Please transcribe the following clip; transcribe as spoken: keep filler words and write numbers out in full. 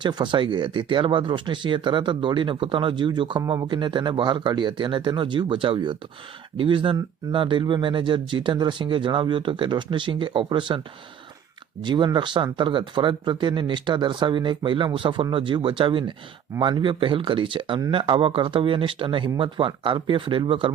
ફસાઈ ગઈ હતી. ત્યારબાદ રોશનીસિંહે તરત જ દોડીને પોતાનો જીવ જોખમમાં મૂકીને તેને બહાર કાઢી હતી અને તેનો જીવ બચાવ્યો હતો. ડિવિઝનના રેલવે મેનેજર જીતેન્દ્રસિંહે જણાવ્યું હતું કે રોશનીસિંહે ઓપરેશન જીવન રક્ષા અંતર્ગત ફરજ પ્રત્યેની નિષ્ઠા દર્શાવીને એક મહિલા મુસાફરનો જીવ બચાવીને માનવીય પહેલ કરી છે. અમને આવા કર્તવ્યનિષ્ઠ અને હિંમતવાન આરપીએફ રેલવે કર્મ.